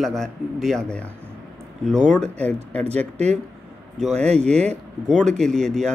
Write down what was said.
लगा दिया गया है। लॉर्ड एडजेक्टिव जो है ये गॉड के लिए दिया।